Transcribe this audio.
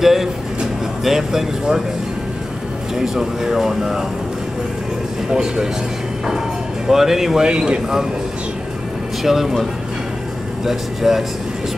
Dave, the damn thing is working. Jay's over there on horse races. But anyway, I'm chilling with Dexter Jackson, just